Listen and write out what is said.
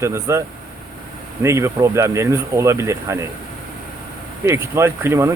Yaptığınızda ne gibi problemleriniz olabilir? Hani büyük ihtimal klimanın.